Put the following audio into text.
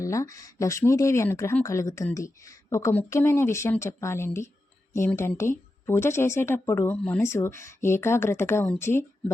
లక్ష్మీదేవి అనుగ్రహం కలుగుతుంది. ఒక ముఖ్యమైన విషయం చెప్పాలండి. ఏమిటంటే పూజ చేసేటప్పుడు మనసు ఏకాగ్రతగా ఉంచి.